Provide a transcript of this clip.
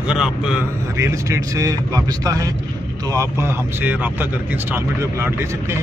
अगर आप real estate से वाबस्ता हैं तो आप हमसे राब्ता करके इंस्टॉलमेंट में प्लाट ले सकते हैं।